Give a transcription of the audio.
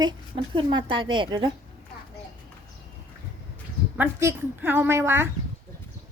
มันขึ้นมาตากแดดเลยเด้อ มันจิกเฮาไหมวะ?